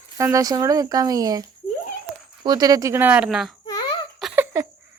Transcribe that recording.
സന്തോഷം കൂടെ നിൽക്കാൻ വയ്യേ. പൂത്തിലെത്തിക്കണ കാരണ.